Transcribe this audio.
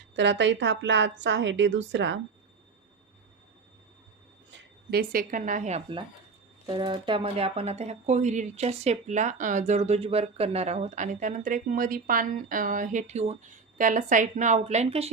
तर आता इथं आपला आजचा आहे डे दुसरा, डे सेकंड आहे आपला. तर त्यामध्ये आपण आता ह्या कोहिरीच्या शेपला जरदोजी वर्क करणार आहोत आणि त्यानंतर एक मधी पान हे ठेवून त्याला साईडनं आउटलाईन कशी.